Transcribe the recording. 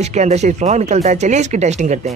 इसके अंदर से स्मोक निकलता है। चलिए इसकी टेस्टिंग करते हैं।